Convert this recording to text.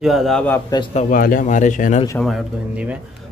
आदाब, आपका इस्तकबाल है हमारे चैनल शमा उर्दू हिंदी में।